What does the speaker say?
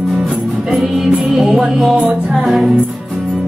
Baby, one more time.